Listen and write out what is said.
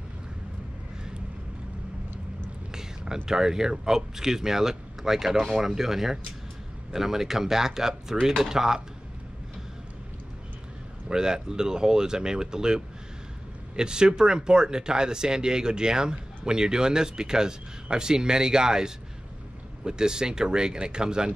Untie it here. Oh, excuse me, I look like I don't know what I'm doing here. Then I'm going to come back up through the top where that little hole is I made with the loop. It's super important to tie the San Diego Jam when you're doing this, because I've seen many guys with this sinker rig and it comes